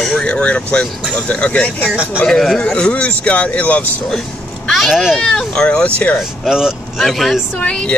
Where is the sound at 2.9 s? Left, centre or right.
Left.